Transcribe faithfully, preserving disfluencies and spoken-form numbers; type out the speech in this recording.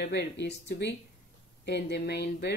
Verb is to be and the main verb.